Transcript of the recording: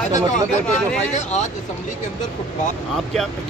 आज असेंबली के अंदर फुटबॉल। आप क्या?